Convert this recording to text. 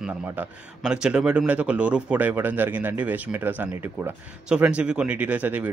అనమాట. మనకి చిల్డ్రన్ బెడ్రూమ్లో అయితే ఒక లో రూఫ్ కూడా ఇవ్వడం జరిగిందండి, వేస్ట్ మెటీరియల్స్ అన్నిటికి కూడా. సో ఫ్రెండ్స్, ఇవి కొన్ని డీటెయిల్స్ అయితే.